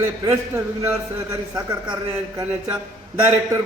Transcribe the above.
प्रश्न विघ्नहर सहकारी साखर कारखान्याच्या डायरेक्टर.